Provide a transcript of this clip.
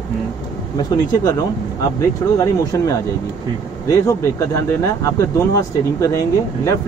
मैं इसको नीचे कर रहा हूँ, आप ब्रेक छोड़ोगे गाड़ी मोशन में आ जाएगी। ठीक है। रेस और ब्रेक का ध्यान देना है, आपके दोनों हाथ स्टीयरिंग पर रहेंगे, लेफ्ट।